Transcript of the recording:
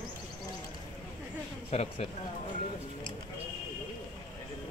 Sir ఒకసారి.